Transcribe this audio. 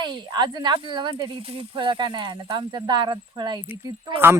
नाही, अजून आपल्याला म्हणते की तुम्ही फळं का नाही आणत? आमच्या दारात फळं आहे ती.